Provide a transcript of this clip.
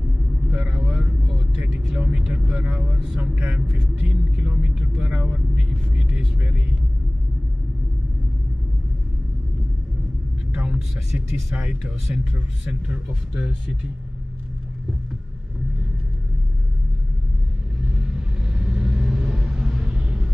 Per hour or 30 kilometer per hour, sometimes 15 kilometer per hour if it is very town, city side or center of the city.